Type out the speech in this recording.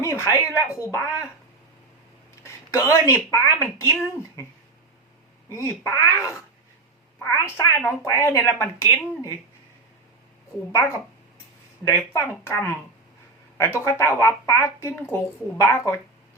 มีไผละครูบา เก๋อนี่ป๋ามันกิ๋น นี่ป๋า ป๋าซ่าหนองแควเนี่ยแหละมันกิ๋น ครูบาก็ได้ฟังกำไอ้ตุ๊กตาว่าป๋ากิ๋น ครูบาก็